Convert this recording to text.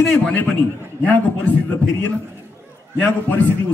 नै भने पनि यहाँको परिस्थिति त फेरिएन। यहाँको परिस्थिति।